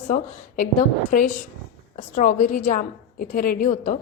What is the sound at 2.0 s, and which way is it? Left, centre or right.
A woman's voice, left.